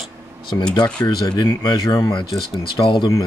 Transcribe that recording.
Some inductors, I didn't measure them, I just installed them.